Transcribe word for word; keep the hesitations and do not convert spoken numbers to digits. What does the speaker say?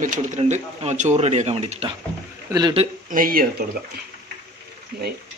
വെച്ച് കൊടുത്തിട്ടുണ്ട്. ചോറ് റെഡിയാക്കാൻ വേണ്ടിയിട്ടാ. ഇതിലിട്ട് നെയ്യ് ചേർത്ത് കൊടുക്കാം. നെയ്യ്.